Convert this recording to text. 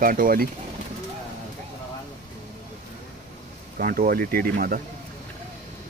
कांटोवाली, कांटोवाली teddy मादा।